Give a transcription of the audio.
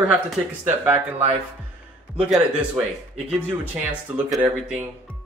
Have to take a step back in life, look at it this way. It gives you a chance to look at everything.